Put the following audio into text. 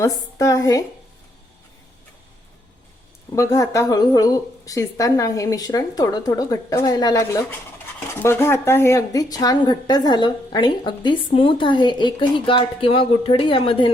मस्त आहे. बघा, आता हळूहळू शिजताना हे मिश्रण थोडं थोडं घट्ट व्हायला लागलं. बघा, आता हे अगदी छान घट्ट झालं आणि अगदी स्मूथ आहे. एकही गाठ किंवा गुठळी यामध्ये.